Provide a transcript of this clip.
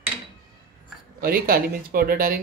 और ये काली मिर्च पाउडर डालेंगे।